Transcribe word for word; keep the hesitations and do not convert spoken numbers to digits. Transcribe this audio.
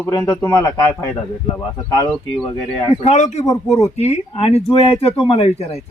तोपर्यंत तुम्हाला काय फायदा भेटला बा? असं काळोखी वगैरे असं? काळोखी भरपूर होती आणि जो यायचा तो मला विचारायचा.